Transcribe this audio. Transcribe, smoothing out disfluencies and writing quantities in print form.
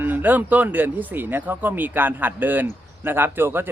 เริ่มต้นเดือนที่4เนี่ยเขาก็มีการหัดเดินนะครับ โจก็จะ